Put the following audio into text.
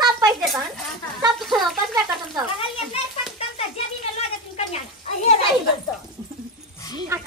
सब पैस देतन, सब पचबे करतन सब। कहलियै नहीं पचतन त जेबी में ल जेथिन कन्या। सही बात।